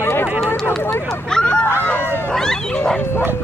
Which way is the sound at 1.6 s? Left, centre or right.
Left.